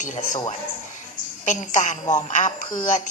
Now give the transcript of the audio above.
ทีละส่วน เป็นการ warm up เพื่อ